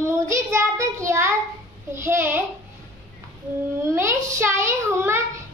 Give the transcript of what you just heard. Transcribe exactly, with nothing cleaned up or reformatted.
मुझे जहाँ तक याद है, मैं शायर हुमा।